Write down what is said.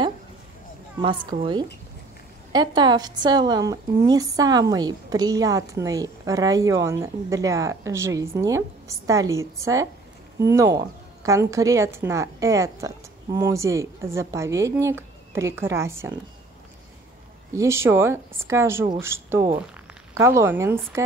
Москвы. Это в целом не самый приятный район для жизни в столице, но конкретно этот музей-заповедник прекрасен. Еще скажу, что Коломенское.